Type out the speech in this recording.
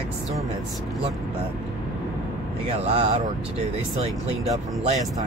Storm hits. Good luck with that. They got a lot of work to do. They still ain't cleaned up from last time.